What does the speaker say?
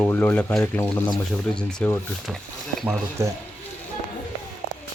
ಒಳ್ಳೊಳ್ಳೆ ಕಾರ್ಯಕ್ರಮಗಳನ್ನು ನಮ್ಮ ಶಬರಿ ಜನಸೇವಾ ಟ್ರಸ್ಟ್ ಮಾಡುತ್ತೆ.